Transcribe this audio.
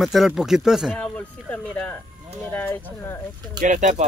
Meter el poquito ese. Esa bolsita, mira, mira, échenla. ¿Quieres tepa?